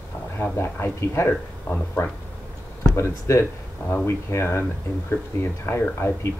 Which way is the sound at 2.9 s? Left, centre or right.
Left.